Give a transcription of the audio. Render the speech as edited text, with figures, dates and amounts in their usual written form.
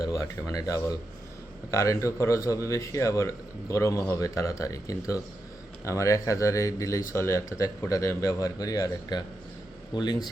ওয়াটে, মানে ডাবল কারেন্টও খরচ হবে বেশি, আবার গরমও হবে তাড়াতাড়ি। কিন্তু আমার 1000-এ দিলেই চলে, অর্থাৎ এক ফোঁটাতে আমি ব্যবহার করি। আর একটা কুলিং।